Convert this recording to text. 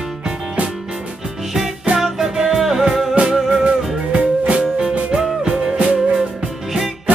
Here comes the girl.